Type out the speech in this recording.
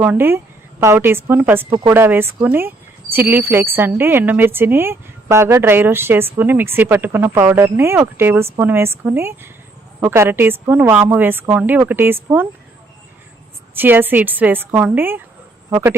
వేసుకోండి. పావు tea spoon పసుపు కూడా వేసుకుని చిల్లీ ఫ్లేక్స్ అండి, ఎండుమిర్చిని బాగా డ్రై రోస్ట్ చేసుకుని మిక్సీ పట్టుకున్న పౌడర్ని 1 టేబుల్ స్పూన్ వేసుకుని ఒక అర టీ స్పూన్ వాము వేసుకోండి. 1 tea spoon chia seeds వేసుకోండి. 1